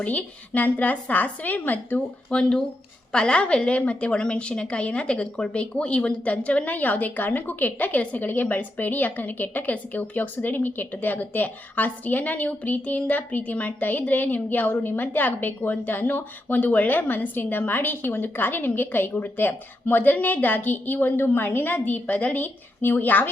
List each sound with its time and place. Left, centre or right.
0.0 s a woman's voice: left
2.3 s a woman's voice: centre; by 23.3 s left